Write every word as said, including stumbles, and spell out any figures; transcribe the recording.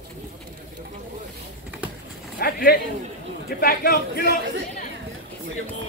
That's it. Get back up. Get up.